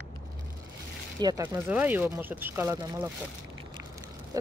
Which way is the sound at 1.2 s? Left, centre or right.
Centre.